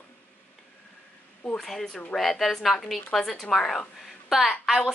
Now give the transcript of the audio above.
Ooh, that is red. That is not going to be pleasant tomorrow. But I will